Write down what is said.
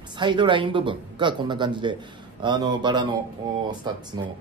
サイドライン部分がこんな感じで、バラのスタッズの。